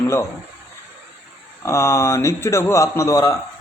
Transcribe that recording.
నిత్యుడగు ఆత్మ ద్వారా.